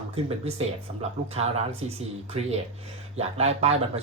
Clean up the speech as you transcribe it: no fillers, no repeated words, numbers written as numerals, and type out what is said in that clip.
ขึ้นเป็นพิเศษสำหรับลูกค้าร้าน CC Create อยากได้ป้ายบรรพ